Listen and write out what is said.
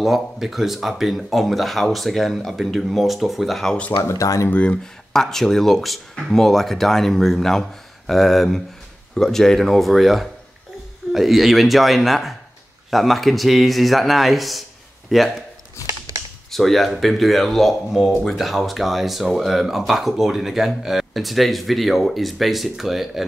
Lot because I've been on with the house again. I've been doing more stuff with the house, like my dining room actually looks more like a dining room now. We've got Jaden over here. Are you enjoying that? That mac and cheese, is that nice? Yep. So yeah, I've been doing a lot more with the house, guys. So I'm back uploading again. And today's video is basically an